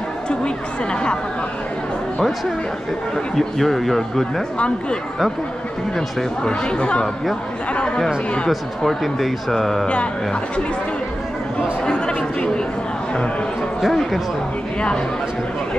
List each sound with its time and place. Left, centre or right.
3.3 s speech: centre
5.9 s speech: left
8.5 s speech: centre
13.7 s speech: centre